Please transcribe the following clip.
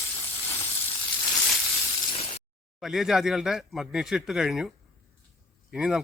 വലിയ ജാതികളുടെ മഗ്നീഷ്യം ഇട്ട് കഴിഞ്ഞു. ഇനി നമുക്ക്